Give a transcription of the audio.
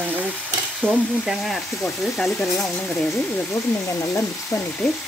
சோம்பும் தேங்காய் அரைச்சி போட்டது, தாளிக்கிறதெல்லாம் ஒன்றும் கிடையாது. இதை போட்டு நீங்கள் நல்லா மிக்ஸ் பண்ணிவிட்டு.